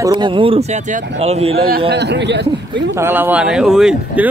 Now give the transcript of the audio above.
Urung umur. Sehat-sehat. Alhamdulillah ya. Pengalamannya, wih. Jadi.